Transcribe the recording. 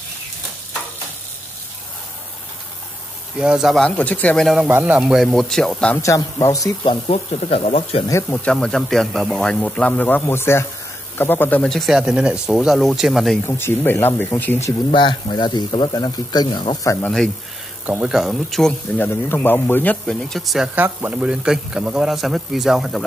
Thì giá bán của chiếc xe bên em đang bán là 11.800.000, bao ship toàn quốc cho tất cả các bác, chuyển hết 100% tiền và bảo hành 1 năm cho các bác mua xe. Các bác quan tâm đến chiếc xe thì liên hệ số Zalo trên màn hình 0975 709 943. Ngoài ra thì các bác hãy đăng ký kênh ở góc phải màn hình cộng với cả nút chuông để nhận được những thông báo mới nhất về những chiếc xe khác bạn đã lên kênh. Cảm ơn các bác đã xem hết video. Hẹn gặp lại.